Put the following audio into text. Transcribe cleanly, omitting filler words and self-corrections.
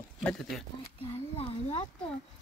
Métete. Al lado.